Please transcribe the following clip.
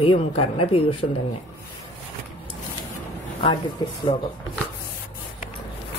കർണപീയൂഷം തന്നെ. ആദ്യത്തെ ശ്ലോകം.